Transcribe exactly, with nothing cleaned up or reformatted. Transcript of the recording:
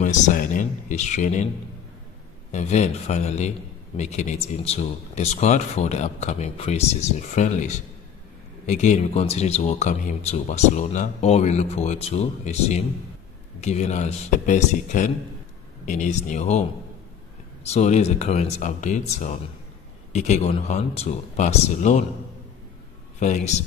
Signing, his training, and then finally making it into the squad for the upcoming pre-season friendlies. Again, we continue to welcome him to Barcelona. All we look forward to is him giving us the best he can in his new home. So this is the current updates on Ilkay Gundogan to Barcelona. Thanks.